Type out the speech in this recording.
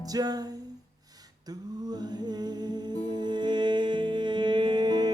ใจ ตัวเอง